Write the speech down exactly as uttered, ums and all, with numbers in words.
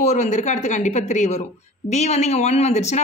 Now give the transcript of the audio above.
Four வந்திருக்கு, அடுத்து கண்டிப்பாக த்ரீ வரும். பி வந்து இங்கே ஒன் வந்துருச்சுன்னா.